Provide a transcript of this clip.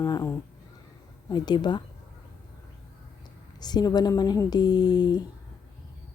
Nga oh. Ay, 'di ba? Sino ba naman hindi?